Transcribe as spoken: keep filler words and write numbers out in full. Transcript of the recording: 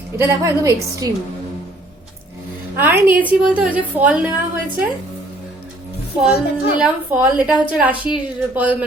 এটা দেখো একদম এক্সট্রিম। আর নিয়েছি বলতে ওই যে ফল নেওয়া হয়েছে, ফল নিলাম, ফল। এটা হচ্ছে রাশির।